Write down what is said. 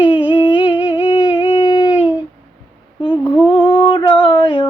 ঘুরয়।